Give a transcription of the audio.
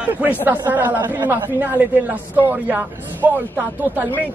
Questa sarà la prima finale della storia svolta totalmente.